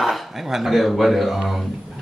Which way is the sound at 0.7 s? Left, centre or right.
Centre.